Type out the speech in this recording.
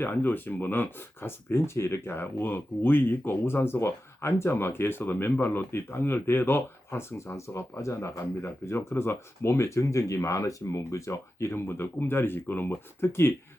안 좋으신 분은 가서 벤치에 이렇게 우위 있고 우산 쓰고 앉아만 계셔도 맨발로 이 땅을 대도 활성산소가 빠져나갑니다. 그죠? 그래서 몸에 정전기 많으신 분, 그죠? 이런 분들 꿈자리 짓고는 분, 특히